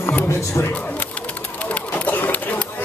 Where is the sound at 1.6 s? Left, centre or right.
Left.